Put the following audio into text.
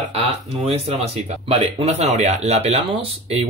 A nuestra masita. Vale, una zanahoria la pelamos e igual.